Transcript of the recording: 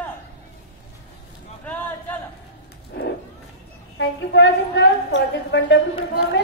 Thank you, boys and girls, for this wonderful performance.